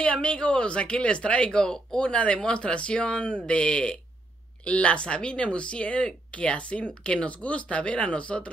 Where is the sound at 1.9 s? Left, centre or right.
Left.